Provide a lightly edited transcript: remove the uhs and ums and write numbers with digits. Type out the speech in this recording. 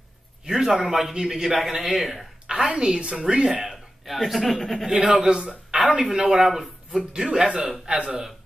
You're talking about you need to get back in the air. I need some rehab. Yeah, absolutely. You know, because I don't even know what I would do as a.